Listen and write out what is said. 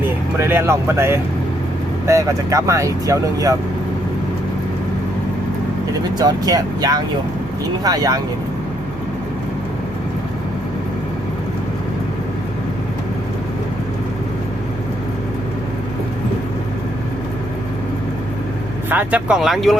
นี่บ่ได้แล่นล่องปานใด แต่ก็จะกลับมาอีกเที่ยวหนึ่งอยู่ครับ จะได้ไปจอดแคะยางอยู่ หินคายางอยู่ ขาจับกล้องหลังอยู่